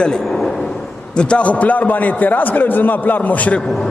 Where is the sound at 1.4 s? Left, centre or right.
Left.